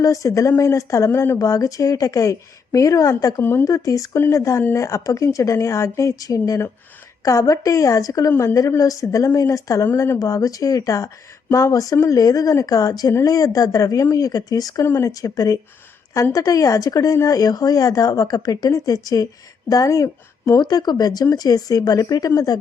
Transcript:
శిథిలమైన స్థలములను బాగుచేయుటకై మీరు అంతకు ముందు తీసుకుని దానిని అప్పగించుడని ఆజ్ఞ ఇచ్చి ఉండెను. కాబట్టి యాజకులు మందిరంలో శిథిలమైన స్థలములను బాగుచేయుట మా వశము లేదు గనుక జనుల యొద్ద ద్రవ్యము ఇక తీసుకునమని చెప్పిరి. అంతటా యాజకుడైన యెహోయాదా ఒక పెట్టెని తెచ్చి దాని మూతకు బెజ్జము చేసి బలిపీఠము దగ్గర.